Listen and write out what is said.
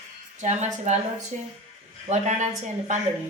ચામાં છે વાલોળ છે, વટાણા છે અને પાંદડીયું.